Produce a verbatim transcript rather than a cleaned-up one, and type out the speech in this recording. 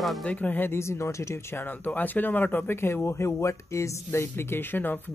आप देख रहे हैं दीजी note YouTube channel. तो आज का जो हमारा टॉपिक है वो है what is the application of।